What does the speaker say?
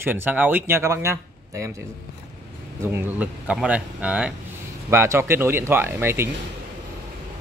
Chuyển sang AUX nhá các bác nhá. Đây em sẽ dùng lực cắm vào đây. Đấy. Và cho kết nối điện thoại, máy tính.